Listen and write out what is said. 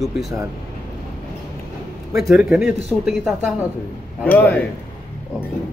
Pisan. Kowe jarigane ya disutingi cacah no, Yo. Oh.